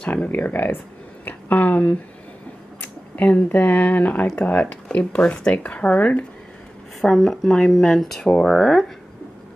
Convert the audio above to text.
Time of year, guys. And then I got a birthday card from my mentor.